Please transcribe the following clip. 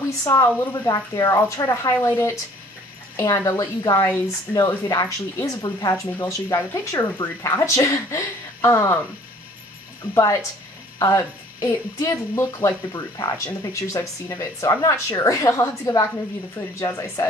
We saw a little bit back there. I'll try to highlight it and I'll let you guys know if it actually is a brood patch. Maybe I'll show you guys a picture of a brood patch. But it did look like the brood patch in the pictures I've seen of it, so I'm not sure. I'll have to go back and review the footage, as I said.